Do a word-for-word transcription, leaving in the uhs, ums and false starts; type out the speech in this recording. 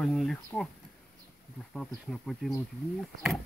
Довольно легко. Достаточно потянуть вниз.